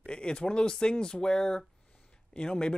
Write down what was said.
It's one of those things where, you know, maybe